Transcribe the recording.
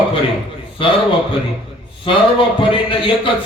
પરી, સર્વપરી, સર્વપરીને એક જ.